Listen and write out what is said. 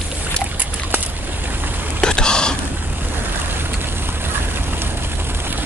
取れた。